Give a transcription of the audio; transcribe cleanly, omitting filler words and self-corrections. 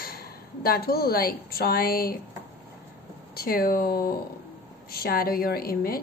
That will like try to shadow your image.